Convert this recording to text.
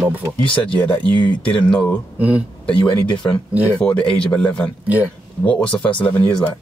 Know before. You said, yeah, that you didn't know that you were any different before the age of 11. Yeah. What was the first 11 years like?